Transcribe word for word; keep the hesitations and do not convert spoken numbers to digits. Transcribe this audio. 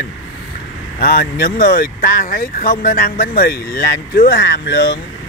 À, những người ta thấy không nên ăn bánh mì là chứa hàm lượng.